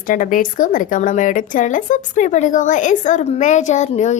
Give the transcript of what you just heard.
அப்டேட்ஸ்க்கு மறக்காம நம்ம யூடியூப் சேனலை சப்ஸ்கிரைப் பண்ணிக்கோங்க. இஸ் ஒரு மேஜர் நியூ.